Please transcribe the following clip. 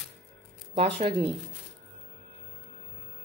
ب10 جنيه.